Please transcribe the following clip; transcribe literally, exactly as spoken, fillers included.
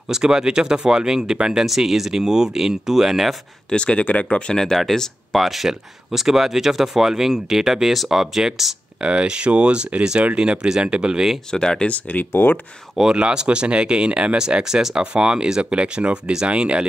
उसके बाद which of the following dependency is removed in to N F, तो इसका जो correct option है that is partial. उसके बाद which of the following database objects shows result in a presentable way, so that is report. और last question है कि in M S Access a form is a collection of design.